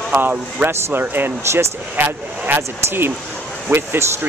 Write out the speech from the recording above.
wrestler and just as a team with this